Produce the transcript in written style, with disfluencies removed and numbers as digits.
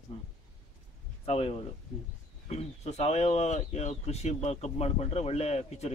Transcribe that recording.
ಸಾವಯವದು. So ಸಾವಯವ ಕೃಷಿ ಕಬ್ಬು ಮಾಡ್ಕೊಂಡ್ರೆ ಒಳ್ಳೆ ಫ್ಯೂಚರ್.